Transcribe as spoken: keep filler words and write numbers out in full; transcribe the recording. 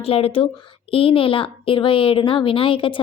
మాట్లాడుతూ ఈ నెల ఇరవై ఏడున వినాయక.